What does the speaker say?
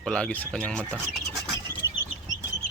Palagi sa kanyang mata.